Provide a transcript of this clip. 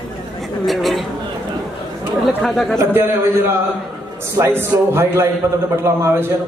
એટલે ખાધા ખાધા. અત્યારે હવે જરા સ્લાઇડ શો હાઇલાઇટમાં તમને બતલાવવામાં આવે છે.